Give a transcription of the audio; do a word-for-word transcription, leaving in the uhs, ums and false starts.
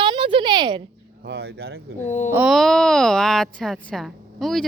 অন্যজনের? হ্যাঁ, এটা আরেকজন। ও আচ্ছা আচ্ছা, ওই যে।